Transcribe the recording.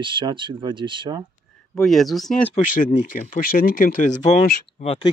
3:20, bo Jezus nie jest pośrednikiem. Pośrednikiem to jest wąż, Watykan.